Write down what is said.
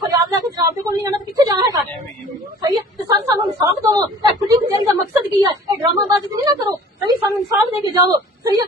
فریاد لے کے جناب دے کول نہیں آنا تے کتھے جانا ہیگا؟ صحیح اے۔ تے سر، سانوں انصاف دیو۔ ایہہ کھلی کچہری دا مقصد کی اے؟ ایہہ ڈرامہ بازی تے نہیں نہ کرو۔ صحیح، سانوں انصاف دے کے جاؤ۔ صحیح اے۔